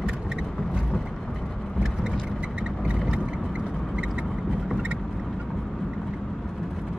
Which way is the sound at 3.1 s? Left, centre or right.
Right.